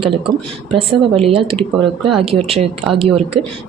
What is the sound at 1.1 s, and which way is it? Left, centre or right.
A woman's voice, right.